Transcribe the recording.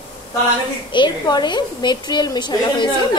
এরপরে মেটেরিয়াল মেশানো হয়েছে।